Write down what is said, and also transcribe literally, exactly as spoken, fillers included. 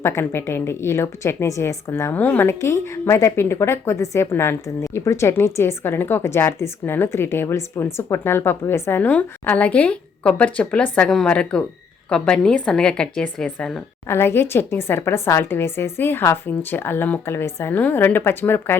పక్కన పెట్టేయండి. ఈలోపు చట్నీ చేసుకుందాము. మనకి మైదా పిండి కూడా కొద్దిసేపు నానుతుంది. ఇప్పుడు చట్నీ చేసుకోవడానికి ఒక జార్ తీసుకున్నాను. త్రీ టేబుల్ స్పూన్స్ పుట్నాల పప్పు వేసాను. అలాగే కొబ్బరి చెప్పులో సగం వరకు కొబ్బరిని సన్నగా కట్ చేసి వేసాను. అలాగే చట్నీకి సరిపడా సాల్ట్ వేసేసి హాఫ్ ఇంచ్ అల్లం ముక్కలు వేసాను. రెండు పచ్చిమిరపకాయలు.